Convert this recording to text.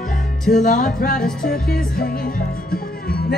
Till arthritis took his hand.